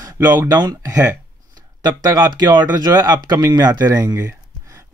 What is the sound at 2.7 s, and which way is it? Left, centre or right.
Speech, right.